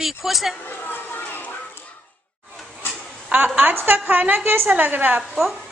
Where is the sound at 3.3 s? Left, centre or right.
Right.